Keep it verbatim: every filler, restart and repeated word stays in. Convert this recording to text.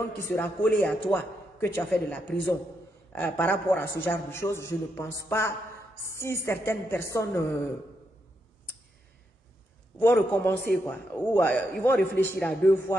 Qui sera collé à toi, que tu as fait de la prison euh, par rapport à ce genre de choses, je ne pense pas si certaines personnes euh, vont recommencer, quoi, ou euh, ils vont réfléchir à deux fois.